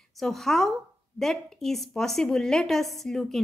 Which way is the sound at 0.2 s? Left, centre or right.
Centre.